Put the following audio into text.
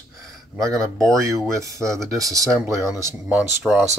I'm not going to bore you with the disassembly on this monstrosity.